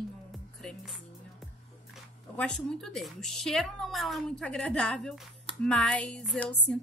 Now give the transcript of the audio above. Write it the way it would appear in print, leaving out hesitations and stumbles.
Um cremezinho. Eu gosto muito dele. O cheiro não é lá muito agradável, mas eu sinto